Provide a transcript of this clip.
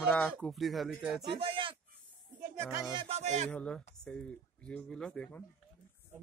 আমরা কুফরি ভ্যালিতে আছি। এই হলো সেই ভিউগুলো দেখুন।